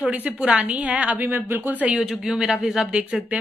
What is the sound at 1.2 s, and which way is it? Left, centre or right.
Speech, right.